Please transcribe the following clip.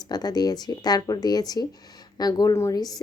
পাতা দিয়েছি। তারপর দিয়েছি গোলমরিচ।